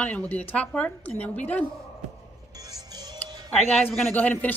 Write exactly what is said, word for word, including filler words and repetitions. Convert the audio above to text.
And we'll do the top part, and then we'll be done. All right, guys, we're gonna go ahead and finish.